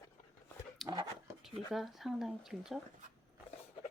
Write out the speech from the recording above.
길이가 상당히 길죠?